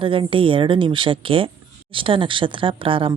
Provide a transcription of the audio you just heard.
6 ಗಂಟೆ 2 ನಿಮಿಷಕ್ಕೆ ಜ್ಯೇಷ್ಠ ನಕ್ಷತ್ರ ಪ್ರಾರಂಭ.